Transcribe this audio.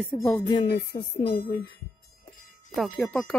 Обалденный сосновый. Так, я пока.